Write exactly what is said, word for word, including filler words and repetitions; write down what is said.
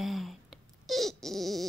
Bed.